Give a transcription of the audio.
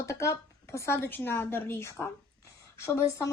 Така посадочна доріжка, щоб саме.